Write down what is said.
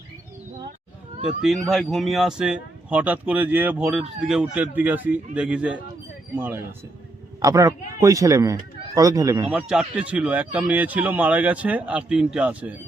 তো তিন ভাই ঘুমিয়ে আসে, হঠাৎ করে যেয়ে ভোরের দিকে উঠে দিকে আসি, দেখি যে মারা গেছে। আপনার কই ছেলে মেয়ে? কত ছেলে মেয়ে? আমার চারটে ছিল, একটা মেয়ে ছিল মারা গেছে, আর তিনটে আছে।